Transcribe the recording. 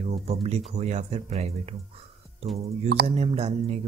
वो पब्लिक हो या फिर प्राइवेट हो। तो यूज़र नेम डालने के